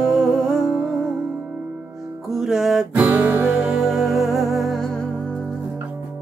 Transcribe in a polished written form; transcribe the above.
कुरा गर।